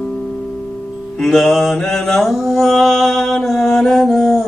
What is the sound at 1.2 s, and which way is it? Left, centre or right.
Music, centre.